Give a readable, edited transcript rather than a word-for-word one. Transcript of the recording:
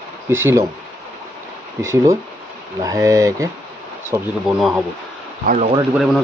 Peachy ল'ম। Peachy লৈ লাহেকৈ চব্জিটো বনোৱা হ'ব। আৰু লগতে দিব লাগিব নহয়।